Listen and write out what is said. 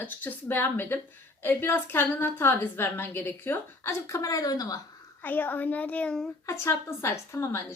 Açıkçası beğenmedim. Biraz kendinden taviz vermen gerekiyor. Ancak kamerayla oynama. Hayır, oynadım. Ha, çarptın sadece. Tamam anneciğim.